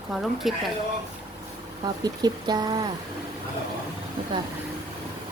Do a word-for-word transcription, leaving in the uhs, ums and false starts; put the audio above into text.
ขอลงคลิปก่อน ขอปิดคลิปจ้า แล้วก็